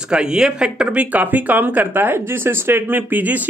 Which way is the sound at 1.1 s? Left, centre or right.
Right.